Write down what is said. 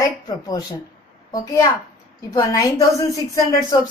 Proportion. ஓகேயா? இப்போ 9600 soap.